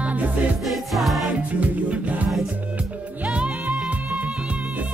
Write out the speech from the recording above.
This is the time to unite.